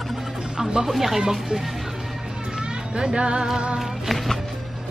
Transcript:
Ang baho niya kay bag-o. Tada!